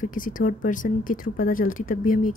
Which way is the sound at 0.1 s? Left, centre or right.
Left.